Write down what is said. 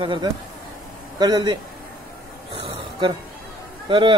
करता कर जल्दी कर कर.